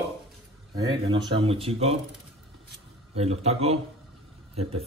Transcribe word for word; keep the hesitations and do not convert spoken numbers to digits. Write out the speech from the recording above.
¿Eh? Que no sean muy chicos. ¿Veis los tacos?